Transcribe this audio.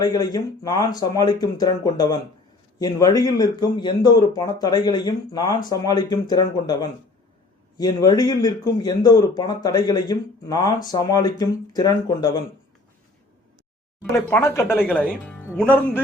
தடைகளையும் நான் சமாளிக்கும் திறன் கொண்டவன். என் வழியில் நிற்கும் எந்த ஒரு பணத்தடைகளையும் நான் சமாளிக்கும் திறன் கொண்டவன். என் வழியில் நிற்கும் எந்த ஒரு பணத்தடைகளையும் நான் சமாளிக்கும் திறன் கொண்டவன். பணக்கட்டளைகளை உணர்ந்து.